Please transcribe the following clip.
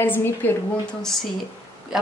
Me perguntam se